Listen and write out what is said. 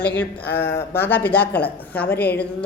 അല്ലെങ്കിൽ മാതാപിതാക്കൾ അവരെഴുതുന്ന.